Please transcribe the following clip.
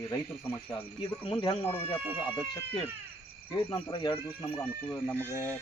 ರೈತರ ಸಮಸ್ಯೆ ಆಗಲಿ, ಇದಕ್ಕೆ ಮುಂದೆ ಹೆಂಗೆ ಮಾಡೋದ್ರಿ ಅಥವಾ ಅಧ್ಯಕ್ಷ ಕೇಳಿ. ಕೇಳಿದ ನಂತರ 2 ದಿವಸ ನಮ್ಗೆ ಅನುಕೂಲ ನಮ್ಗೆ.